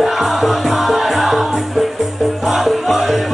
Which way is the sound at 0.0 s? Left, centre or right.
Centre.